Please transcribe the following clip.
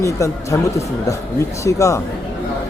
일단 잘못했습니다. 위치가.